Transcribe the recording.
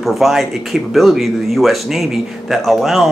Provide a capability to the U.S. Navy that allows